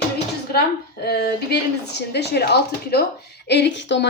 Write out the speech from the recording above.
300 gram biberimiz için de şöyle 6 kilo erik domates.